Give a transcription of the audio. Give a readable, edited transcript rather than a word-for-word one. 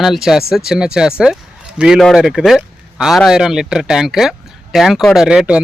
Chase, சின்ன chase வீலோடு இருக்குது. 6000 litre டேங்க்கு. டேங்க்கோட rate வந்து.